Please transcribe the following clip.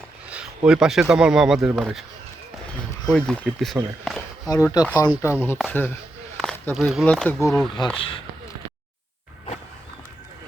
ওই পাশে তো আমার মামাদের বাড়ি, ওই দিকে পিছনে। আর ওইটা ফার্ম টার্ম হচ্ছে। তারপরে এগুলো হচ্ছে গরুর ঘাস।